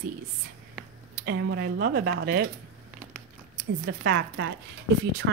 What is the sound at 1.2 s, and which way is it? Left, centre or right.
Speech, right.